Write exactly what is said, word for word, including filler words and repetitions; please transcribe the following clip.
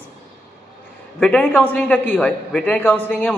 Veterinary কাউন্সিলিংটা কী হয়? Veterinary কাউন্সিলিংয়ে।